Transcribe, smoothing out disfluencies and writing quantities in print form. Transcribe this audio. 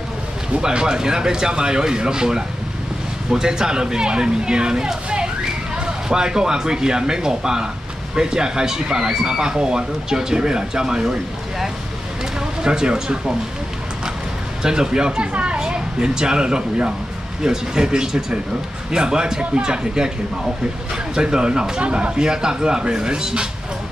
500块，今仔买加麻鱿鱼的拢无来，无这炸都卖完的物件呢。我爱讲啊，规气啊，免500啦，买这开400来300块外，都招一个来加麻鱿鱼。小姐有吃过吗？真的不要煮哦，连加热都不要。你就是替边切切的，你若无爱切规只，摕起来切嘛，OK，真的很好吃。来边仔大哥也袂人死。